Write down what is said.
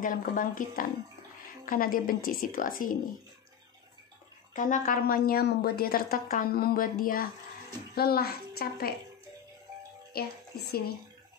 Dalam kebangkitan karena dia benci situasi ini. Karena karmanya membuat dia tertekan, membuat dia lelah, capek. Ya, di sini.